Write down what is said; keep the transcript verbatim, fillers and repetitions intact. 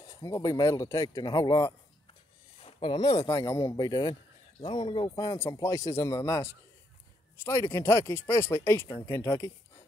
I'm gonna be metal detecting a whole lot. But another thing I wanna be doing is I wanna go find some places in the nice state of Kentucky, especially eastern Kentucky.